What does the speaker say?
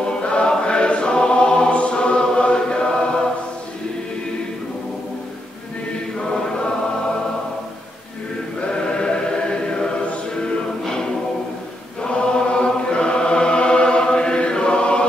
Ta présence, regard si doux, Nicolas, tu veilles sur nous, dans nos cœurs.